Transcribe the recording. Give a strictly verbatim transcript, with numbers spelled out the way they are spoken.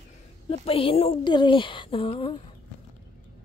Napahinog diri na.